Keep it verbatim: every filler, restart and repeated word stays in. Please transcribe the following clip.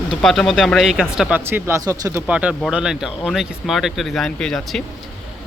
দোপাট্টার মধ্যে আমরা এই কাজটা পাচ্ছি, প্লাস হচ্ছে দোপাট্টার বর্ডার লাইনটা অনেক স্মার্ট একটা ডিজাইন পেয়ে যাচ্ছি।